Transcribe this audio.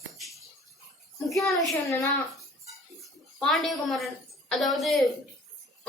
முக்கியமான விஷயம் என்னன்னா, பாண்டியகுமரன், அதாவது.